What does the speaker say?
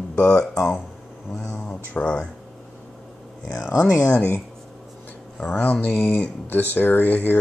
But, oh, well, I'll try. Yeah, on the Addy, around this area here.